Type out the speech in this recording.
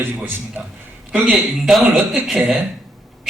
지고 있습니다. 거기에 임당을 어떻게